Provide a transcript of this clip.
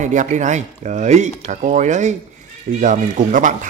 Này đẹp đây này. Đấy, cá koi đấy. Bây giờ mình cùng các bạn thả.